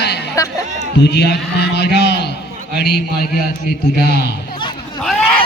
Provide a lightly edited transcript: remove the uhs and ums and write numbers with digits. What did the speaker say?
तुझी आत्मा माझ्या आणि माझी आत्मी तुझ्या.